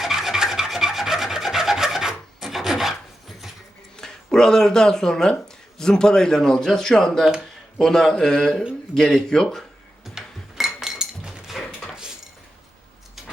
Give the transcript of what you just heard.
Buraları daha sonra zımparayla alacağız. Şu anda ona gerek yok.